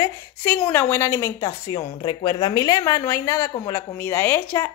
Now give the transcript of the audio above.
Sin una buena alimentación. Recuerda mi lema, no hay nada como la comida hecha.